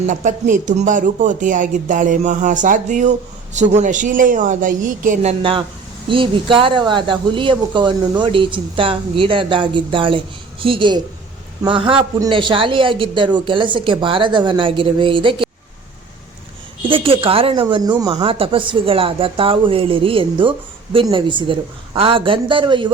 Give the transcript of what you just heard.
ನನ್ನ ಪತ್ನಿ ತುಂಬ ರೂಪವತಿಯಾಗಿದ್ದಾಳೆ. ಮಹಾಸಾಧ್ವಿಯೂ ಸುಗುಣಶೀಲೆಯೂ ಆದ ಈಕೆ ನನ್ನ ಈ ವಿಕಾರವಾದ ಹುಲಿಯ ಮುಖವನ್ನು ನೋಡಿ ಚಿಂತಾಗೀಡಾಗಿದ್ದಾಳೆ. ಹೀಗೆ ಮಹಾಪುಣ್ಯಶಾಲಿಯಾಗಿದ್ದರೂ ಕೆಲಸಕ್ಕೆ ಬಾರದವನಾಗಿರುವೆ. ಇದಕ್ಕೆ ಕಾರಣವನ್ನು ಮಹಾತಪಸ್ವಿಗಳಾದ ತಾವು ಹೇಳಿರಿ ಎಂದು ಬಿನ್ನವಿಸಿದರು. ಆ ಗಂಧರ್ವ ಯುವ.